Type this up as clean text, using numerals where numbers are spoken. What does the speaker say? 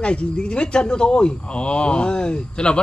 Này chỉ vết chân nó thôi. Ồ. Thế là vẫn.